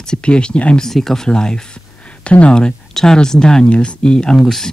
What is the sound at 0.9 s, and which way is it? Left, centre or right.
Speech, centre.